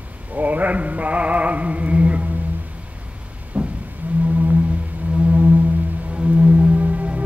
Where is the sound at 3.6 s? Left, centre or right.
Right.